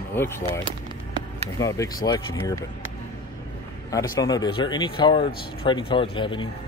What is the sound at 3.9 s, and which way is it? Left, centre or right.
Speech, centre.